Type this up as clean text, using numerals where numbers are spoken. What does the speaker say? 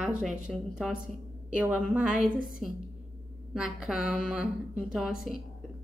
Gente? Então, assim, eu é mais assim, na cama. Então, assim,